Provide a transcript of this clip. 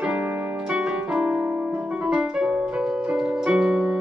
(no speech)